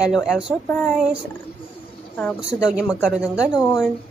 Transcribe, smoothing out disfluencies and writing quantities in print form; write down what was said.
LOL surprise. Gusto daw niya magkaroon ng ganun.